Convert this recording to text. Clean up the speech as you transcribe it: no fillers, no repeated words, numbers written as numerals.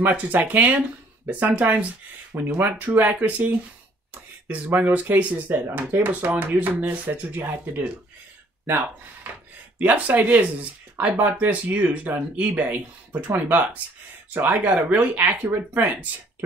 Much as I can, but sometimes when you want true accuracy, this is one of those cases that on the Tablesaw and using this, that's what you have to do. Now, the upside is I bought this used on eBay for 20 bucks. So I got a really accurate fence to